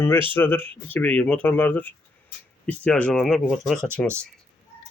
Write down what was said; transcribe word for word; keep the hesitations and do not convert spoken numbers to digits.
bin beş yüz liradır. iki beygir motorlardır. İhtiyacı olanlar bu motoru kaçırmasın.